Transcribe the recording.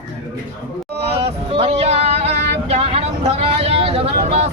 పర్యాప్యానంధరాయ.